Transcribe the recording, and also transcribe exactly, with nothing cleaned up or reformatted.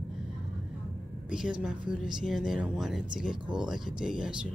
Because my food is here and they don't want it to get cold like it did yesterday.